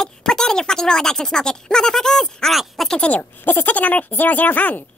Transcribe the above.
Put that in your fucking Rolodex and smoke it, motherfuckers! All right, let's continue. This is ticket number 001.